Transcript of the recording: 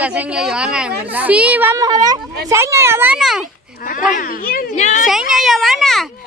La señora Giovanna, en verdad. Sí, vamos a ver. Señora Giovanna. Señora Giovanna.